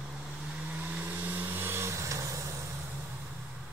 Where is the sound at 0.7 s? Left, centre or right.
Right.